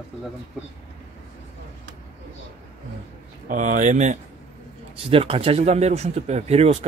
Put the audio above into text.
Туруп. Эми сиздер канча жылдан бери ушинтип перевозка?